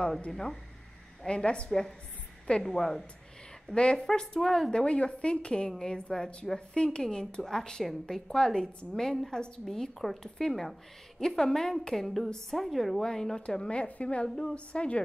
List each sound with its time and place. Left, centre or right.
0.3 s a woman's voice: centre
1.2 s speech: left
1.7 s a woman's voice: centre
3.7 s a woman's voice: left
9.9 s a woman's voice: centre
13.0 s a woman's voice: centre
13.7 s a woman's voice: left
14.2 s a woman's voice: centre
14.5 s speech: left